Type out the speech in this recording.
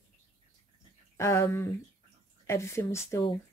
Everything was still